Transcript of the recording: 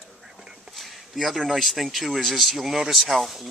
The other nice thing too is you'll notice how